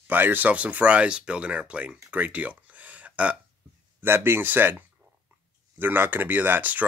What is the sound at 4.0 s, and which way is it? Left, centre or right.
Speech, right.